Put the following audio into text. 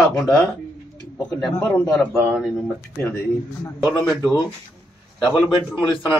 కాకుండా ఒక నెంబర్ ఉండాలబ్బా, నేను మర్చిపోయినది. గవర్నమెంట్ డబుల్ బెడ్రూమ్లు ఇస్తున్నా.